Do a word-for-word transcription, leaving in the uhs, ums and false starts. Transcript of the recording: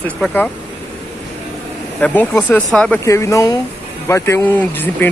Vocês pra cá. É bom que você saiba que ele não vai ter um desempenho.